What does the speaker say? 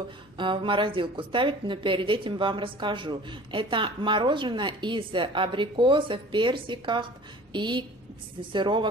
в морозилку ставить, но перед этим вам расскажу. Это мороженое из абрикосов, персиков и сырого.